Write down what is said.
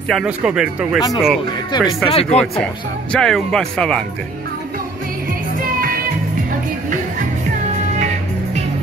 Che hanno scoperto questa situazione. Già è un passo avanti.